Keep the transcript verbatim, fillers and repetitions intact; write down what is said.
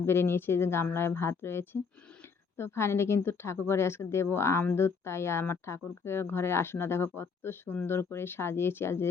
বেড়ে নিয়েছি, যে গামলায় ভাত রয়েছে। তো ফাইনালি কিন্তু ঠাকুর ঘরে আজকে দেবো আম দুধ, তাই আমার ঠাকুরকে ঘরে আসনা দেখো কত সুন্দর করে সাজিয়েছি। আর যে।